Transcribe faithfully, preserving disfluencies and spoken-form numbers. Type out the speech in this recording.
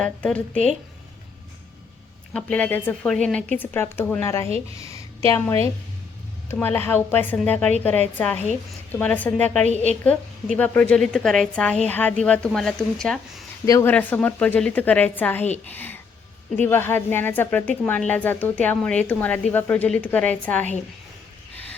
तर ते आपल्याला त्याचं फळ हे नक्कीच प्राप्त होणार आहे. त्यामुळे तुम्हाला हा उपाय संध्याकाळी करायचा आहे. तुम्हाला संध्याकाळी एक दिवा प्रज्वलित करायचा आहे. हा दिवा तुम्हाला तुमच्या देवघरासमोर प्रज्वलित करायचा आहे. दिवा हा ज्ञानाचा प्रतीक मानला जातो, त्यामुळे तुम्हाला दिवा प्रज्वलित करायचा आहे.